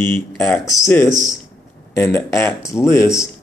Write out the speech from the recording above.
The axis and the atlas.